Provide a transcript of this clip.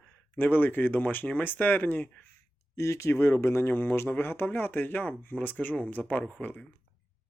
невеликої домашньої майстерні і які вироби на ньому можна виготовляти, я розкажу вам за пару хвилин.